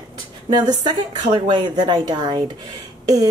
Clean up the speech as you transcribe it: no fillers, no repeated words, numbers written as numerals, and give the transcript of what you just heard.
Now the second colorway that I dyed is